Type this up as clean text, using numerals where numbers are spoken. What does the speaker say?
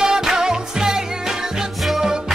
No, say it isn't so.